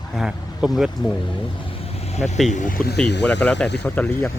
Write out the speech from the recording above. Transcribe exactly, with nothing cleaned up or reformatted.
นะฮะต้มเลือดหมู แม่ติ๋วคุณติ๋วอะไรก็แล้วแต่ที่เขาจะเรียก